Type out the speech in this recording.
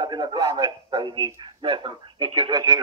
Na 2 meseca ili ne znam, neki određeni.